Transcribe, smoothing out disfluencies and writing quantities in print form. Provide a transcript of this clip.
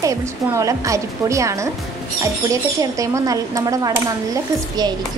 Table സ്പൂണോളം അരിപ്പൊടിയാണ്. അരിപ്പൊടിയൊക്കെ ചേർത്ത് കഴിയുമ്പോൾ നമ്മുടെ വട നല്ല ക്രിസ്പി ആയിരിക്കും.